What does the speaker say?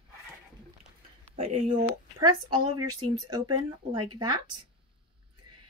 But you'll press all of your seams open like that.